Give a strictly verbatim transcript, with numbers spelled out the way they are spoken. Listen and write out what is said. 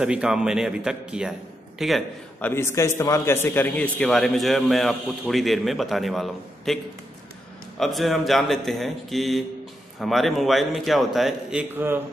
सभी काम मैंने अभी तक किया है। ठीक है, अब इसका इस्तेमाल कैसे करेंगे इसके बारे में जो है मैं आपको थोड़ी देर में बताने वाला हूँ। ठीक, अब जो है हम जान लेते हैं कि हमारे मोबाइल में क्या होता है, एक।